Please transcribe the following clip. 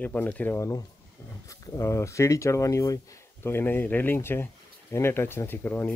એ પણ નથી રહેવાનું. સીડી ચડવાની હોય તો એને રેલિંગ છે, એને ટચ નથી કરવાની.